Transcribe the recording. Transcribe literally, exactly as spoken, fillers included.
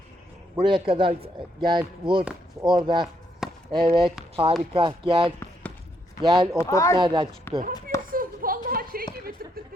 Buraya kadar gel, vur orada. Evet, harika, gel. Gel, o top nereden çıktı? Ne yapıyorsun? Vallahi şey gibi tık tık.